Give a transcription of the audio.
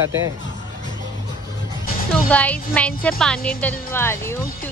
आते हैं। तो गाइस मैं इनसे पानी डलवा रही हूँ।